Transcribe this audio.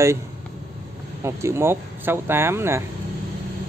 1.1 68 nè.